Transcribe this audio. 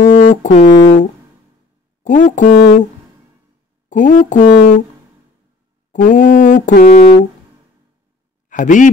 كوكو كوكو كوكو كوكو. حبيبي.